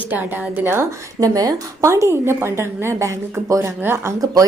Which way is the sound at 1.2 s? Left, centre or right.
Right.